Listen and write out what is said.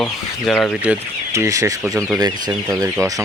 যারা ভিডিওটি শেষ পর্যন্ত দেখেছেন তাদেরকে অসংখ্য।